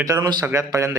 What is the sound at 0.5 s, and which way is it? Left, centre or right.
Speech, right.